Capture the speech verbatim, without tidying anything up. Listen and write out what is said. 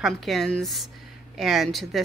Pumpkins, and this.